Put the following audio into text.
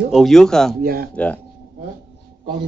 Ô dước ha. Dạ. Dạ. Đó. Còn.